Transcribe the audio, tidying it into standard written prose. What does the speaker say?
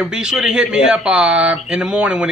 Be sure to hit me up in the morning when